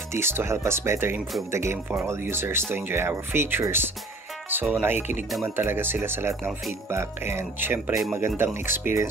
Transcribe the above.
This to help us better improve the game for all users to enjoy our features. So nakikinig naman talaga sila sa lahat ng feedback and syempre magandang experience.